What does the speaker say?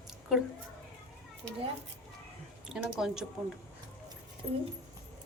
கொடு. இன்னும் கொஞ்சம் பூண்டு.